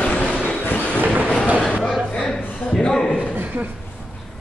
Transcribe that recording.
10. Go.